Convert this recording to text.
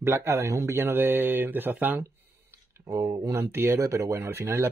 Black Adam es un villano de Shazam o un antihéroe, pero bueno, al final en la